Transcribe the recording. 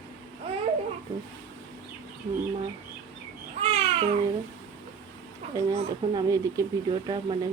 তো মা, তো দেখুন আমি এদিকে ভিডিওটা মানে।